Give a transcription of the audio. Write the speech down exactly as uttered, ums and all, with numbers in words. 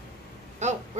Oh,